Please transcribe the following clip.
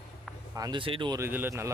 அந்த சைடு ஒரு இதில் நல்லா.